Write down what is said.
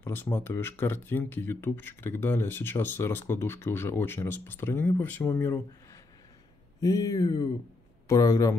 Просматриваешь картинки, ютубчик и так далее. Сейчас раскладушки уже очень распространены по всему миру. И программное